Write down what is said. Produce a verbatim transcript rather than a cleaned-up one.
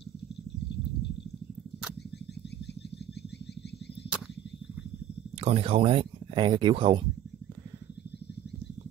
Con này khâu đấy, ăn cái kiểu khâu.